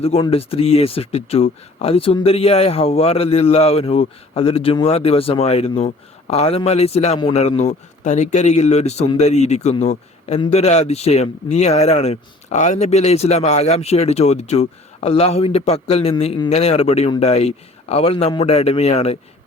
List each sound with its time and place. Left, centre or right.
0.0 s a man's voice: left